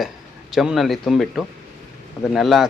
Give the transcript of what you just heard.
ಚಮ್ನಲ್ಲಿ ತುಂಬಿಟ್ಟು ಅದನ್ನೆಲ್ಲ.